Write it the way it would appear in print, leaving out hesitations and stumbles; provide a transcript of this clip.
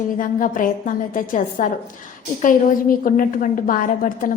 విధంగా ప్రయత్నాలు అయితే చేస్తారు. ఇక ఈరోజు మీకున్నటువంటి భార్యాభర్తల